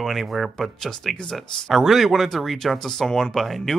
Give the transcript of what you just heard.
anywhere but just exist. I really wanted to reach out to someone, but I knew